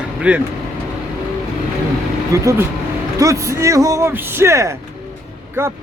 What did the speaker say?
Блін. Тут снігу вообще.